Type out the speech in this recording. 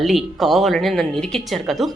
మళ్ళీ కావాలని నన్ను ఇరికిచ్చారు కదూ.